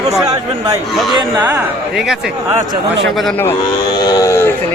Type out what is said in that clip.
অবশ্যই আসবেন ভাই, ঠকবেন না। ঠিক আছে। আচ্ছা, ধন্যবাদ। অসংখ্য ধন্যবাদ। দেখছেন।